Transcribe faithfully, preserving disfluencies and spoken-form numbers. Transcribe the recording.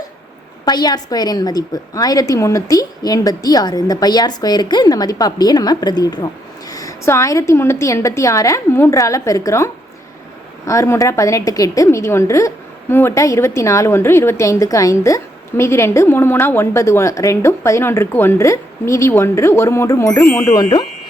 Pi r ஸ்கொயரின் மதிப்பு ஆயிரத்தி முந்நூற்றி எண்பத்தி ஆறு. இந்த பையார் ஸ்கொயருக்கு இந்த மதிப்பை அப்படியே நம்ம பிரதியிடுறோம். ஸோ ஆயிரத்தி முந்நூற்றி எண்பத்தி ஆறை மூன்றால் பெருக்கிறோம். ஆறு மூன்றா பதினெட்டுக்கு எட்டு, மீதி ஒன்று. மூவட்டா இருபத்தி நாலு ஒன்று, இருபத்தி ஐந்துக்கு ஐந்து, மீதி ரெண்டு. மூணு மூணா ஒன்பது ஒ- ரெண்டும் பதினொன்றுக்கு ஒன்று, மீதி ஒன்று. ஒரு மூன்று மூன்று, மூன்று ஒன்றும்.